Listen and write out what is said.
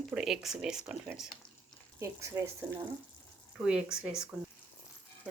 ఇప్పుడు ఎగ్స్ వేసుకోండి friends. Eggs వేస్తున్నాను. 2 ఎగ్స్ వేసుకున్నాను.